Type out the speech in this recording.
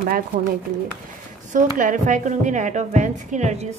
Back होने के लिए। सो क्लैरिफाई करूँगी night of wands की एनर्जीज।